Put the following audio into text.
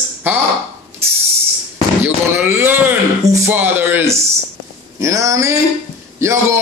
Huh? You're gonna learn who father is. You know what I mean? You're gonna